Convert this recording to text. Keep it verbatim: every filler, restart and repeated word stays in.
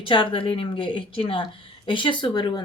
ವಿಚಾರದಲ್ಲಿ ನಿಮಗೆ ಹೆಚ್ಚಿನ ಯಶಸ್ಸು ಬರುವ.